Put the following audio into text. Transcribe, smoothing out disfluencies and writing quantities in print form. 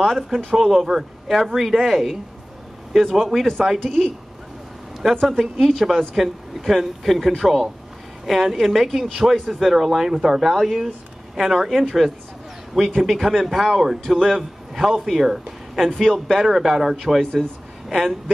Lot of control over every day is what we decide to eat. That's something each of us can control. And in making choices that are aligned with our values and our interests, we can become empowered to live healthier and feel better about our choices. And